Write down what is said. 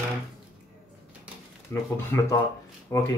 Nuk po du me ta. Ok.